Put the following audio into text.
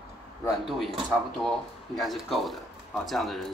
软度也差不多，应该是够的。好，这样的人。